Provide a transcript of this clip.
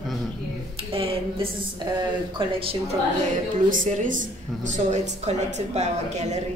And this is a collection from the Blue Series. So it's collected by our gallery.